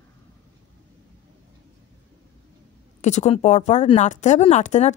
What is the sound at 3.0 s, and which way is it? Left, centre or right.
Speech, left.